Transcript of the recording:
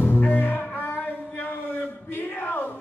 And I gonna be.